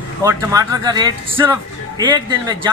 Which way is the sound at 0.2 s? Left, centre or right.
Centre.